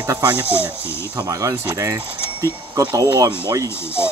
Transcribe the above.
得翻一半日子，同埋嗰陣時咧，啲個島岸唔可以全部。